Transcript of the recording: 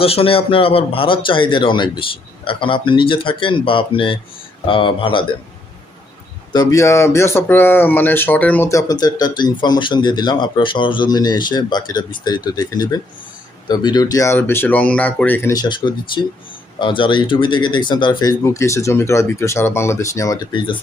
রাজাসনে আপনার আবার ভাড়ার চাহিদাটা অনেক বেশি। এখন আপনি নিজে থাকেন বা আপনি ভাড়া দেন। তো ভিউয়ার্স, আপনারা মানে শর্টের মধ্যে আপনাদের একটা ইনফরমেশন দিয়ে দিলাম, আপনারা সরজমিনে এসে বাকিটা বিস্তারিত দেখে নেবেন। তো ভিডিওটি আর বেশি লং না করে এখানে শেষ করে দিচ্ছি। যারা ইউটিউবে থেকে দেখছেন তারা ফেসবুকে এসে জমি ক্রয় বিক্রয় সারা বাংলাদেশ নিয়ে আমার একটা পেজ আছে।